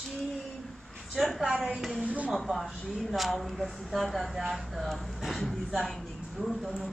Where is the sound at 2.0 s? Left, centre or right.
Right.